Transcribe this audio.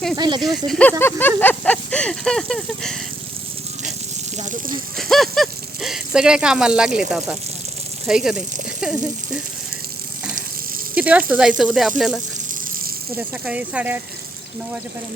पहिला दिवस आहे ना तिचा. झाडू. सगळे कामाला लागलेत आता, है का नाही? किती वाजता जायचं उद्या आपल्याला? उद्या सकाळी 8:30-9 वाजेपर्यंत.